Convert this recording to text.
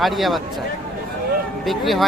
আড়িয়া বাচ্চা বিক্রি হয়।